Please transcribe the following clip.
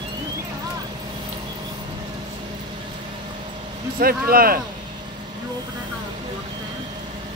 You can't hide. You Safety line. You open that door, you understand?